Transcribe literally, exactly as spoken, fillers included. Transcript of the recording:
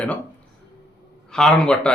Horn కొట్టాలి.